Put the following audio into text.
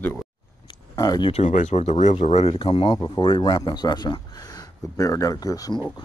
Do it. All right, YouTube and Facebook, the ribs are ready to come off before the wrapping session. The bear got a good smoke.